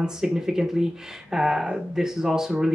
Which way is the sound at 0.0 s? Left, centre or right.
Centre.